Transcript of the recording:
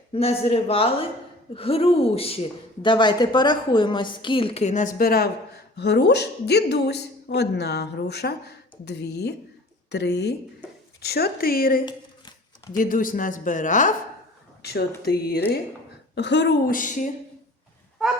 Назривали груші. Давайте порахуємо, скільки назбирав груш дідусь. Одна груша, дві, три, чотири. Дідусь назбирав чотири груші. А